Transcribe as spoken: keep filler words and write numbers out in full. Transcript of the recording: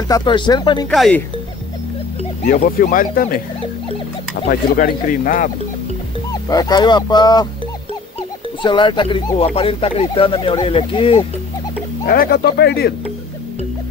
Ele tá torcendo pra mim cair. E eu vou filmar ele também. Rapaz, que lugar inclinado. Vai, caiu a pá. O celular tá gritando, o aparelho tá gritando na minha orelha aqui. É que eu tô perdido.